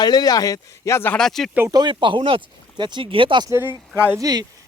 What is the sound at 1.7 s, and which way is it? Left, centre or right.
Speech, right.